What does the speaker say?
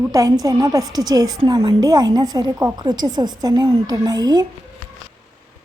2 times అయినా pest చేస్తున్నామండి, అయినా సరే కాక్రోచెస్ వస్తూనే ఉంటున్నాయి.